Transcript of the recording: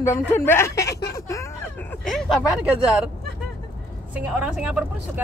Mbak Medun, Mbak. Sampean Ganjar. Orang Singapura pun suka.